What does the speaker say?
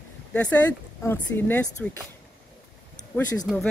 They said until next week, which is November.